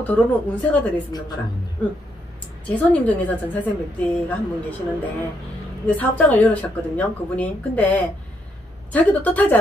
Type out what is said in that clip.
들어오는 운세가 들어있는 거라. 응. 제 손님 중에서 정사생 백띠가 한 분 계시는데 이제 사업장을 열으셨거든요, 그분이. 근데 자기도 뜻하지.